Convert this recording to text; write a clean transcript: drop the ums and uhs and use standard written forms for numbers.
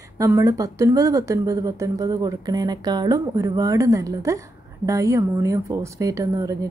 നമ്മൾ 19 19 19 കൊടുക്കണേനേക്കാളും ഒരുപാട് നല്ലത് dye ammonium phosphate എന്ന് പറഞ്ഞിട്ട്.